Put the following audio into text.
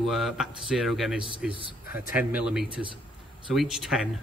Back to zero again is 10 millimeters. So each 10